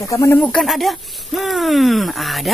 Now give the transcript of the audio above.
Kakak menemukan ada